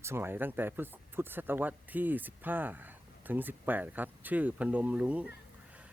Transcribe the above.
สมัยตั้งแต่พุทธศตวรรษที่ 15 ถึง 18 ครับ ชื่อพนมรุ้ง